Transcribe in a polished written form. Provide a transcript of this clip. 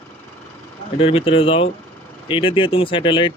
এটার ভিতরে যাও, এইটা দিয়ে তুমি স্যাটেলাইট।